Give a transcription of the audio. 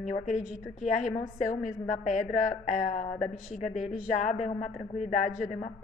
Eu acredito que a remoção mesmo da pedra, da bexiga dele já deu uma tranquilidade, já deu uma